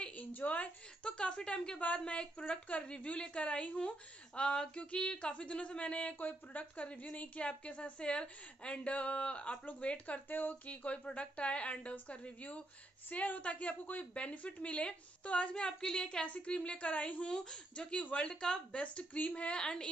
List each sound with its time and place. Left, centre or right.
0.1 s a sound: left
1.0 s a woman's voice: left
6.1 s speech: left
6.6 s a woman's voice: left
9.8 s a woman's voice: left
10.3 s speech: left
10.9 s a woman's voice: left
11.9 s a woman's voice: left
13.1 s speech: left
13.4 s a woman's voice: left
16.3 s a woman's voice: left
17.3 s speech: left
19.1 s a woman's voice: left
19.5 s speech: left